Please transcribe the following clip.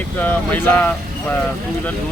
एक महिला two wheeler घेऊन.